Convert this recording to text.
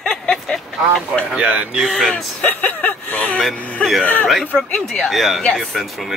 I'm quite Yeah, new friends from India, right? From India. Yeah, yes. New friends from